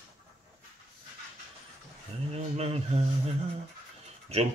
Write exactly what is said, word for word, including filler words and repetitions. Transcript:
Jump.